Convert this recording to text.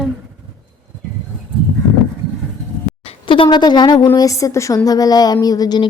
তো তোমরা তো জানো বুনু এসছে, তো সন্ধ্যাবেলায় আমি ওদের জন্য।